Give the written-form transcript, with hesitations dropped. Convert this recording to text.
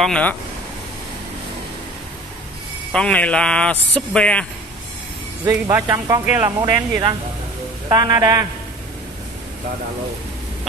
Con nữa. Con này là Super J300, con kia là model gì ta? Tanada.